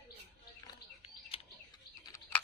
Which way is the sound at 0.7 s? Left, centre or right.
Left.